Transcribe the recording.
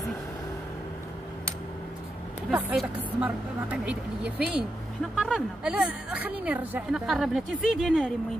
باقي داك الزمر باقي بعيد عليا فين؟ حنا قربنا. لا خليني نرجع. حنا قربنا. تزيد يا ناري المهم.